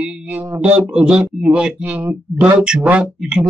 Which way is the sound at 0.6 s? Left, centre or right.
Centre.